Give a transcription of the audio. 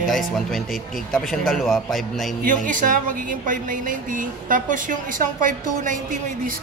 Guys, 128 gig. Tapos yung dalawa, 5990. Yung isa magiging 5990, tapos yung isang 5290 may discount.